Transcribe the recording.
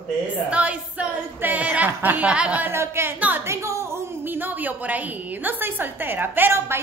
Estoy soltera y hago lo que... No, tengo mi novio por ahí. No estoy soltera, pero.